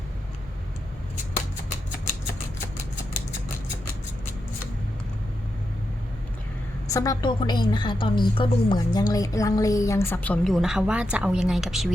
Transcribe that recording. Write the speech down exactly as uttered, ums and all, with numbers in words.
สำหรับตัวคุณเองนะคะ ตอนนี้ก็ดูเหมือนยังลังเลยังสับสนอยู่นะคะ ว่าจะเอายังไงกับชีวิต